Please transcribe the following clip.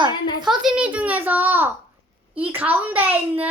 서진이 중에서 이 가운데에 있는.